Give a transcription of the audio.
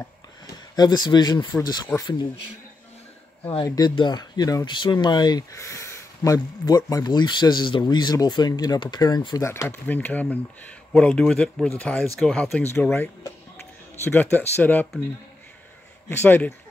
I have this vision for this orphanage. And I did the, you know, just doing my what my belief says is the reasonable thing, you know, preparing for that type of income and what I'll do with it, where the tithes go, how things go right. So got that set up and excited.